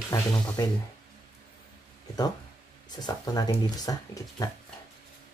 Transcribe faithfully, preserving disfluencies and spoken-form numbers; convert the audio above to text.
Natin ng papel. Ito, isasakto natin dito sa gitna.